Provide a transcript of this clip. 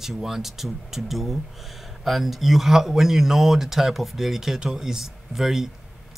You want to do. And you have, when you know the type of Delicato is very.